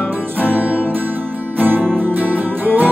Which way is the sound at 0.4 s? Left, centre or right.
Right.